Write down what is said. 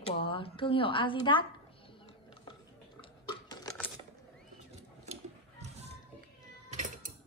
Của thương hiệu Adidas.